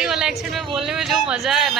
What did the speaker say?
वाला एक्सेंट में बोलने में जो मज़ा है ना।